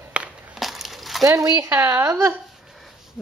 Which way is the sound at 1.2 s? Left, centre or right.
Right.